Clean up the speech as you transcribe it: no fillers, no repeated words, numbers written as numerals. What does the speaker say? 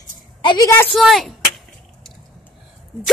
If you guys want.